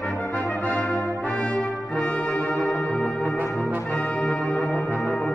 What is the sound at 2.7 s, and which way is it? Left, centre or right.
Music, centre.